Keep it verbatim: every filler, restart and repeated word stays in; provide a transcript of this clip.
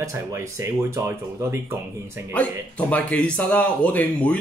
一齊為社會再做多啲貢獻性嘅嘢。哎，同埋其實啊，我哋每